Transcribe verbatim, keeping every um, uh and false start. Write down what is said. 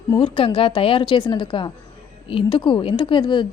మూర్ఖంగా తయారు చేసినందుక? ఎందుకు ఎందుకు?